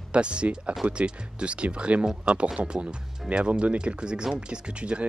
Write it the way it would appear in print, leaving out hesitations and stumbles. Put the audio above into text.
Passer à côté de ce qui est vraiment important pour nous. Mais avant de donner quelques exemples, qu'est-ce que tu dirais?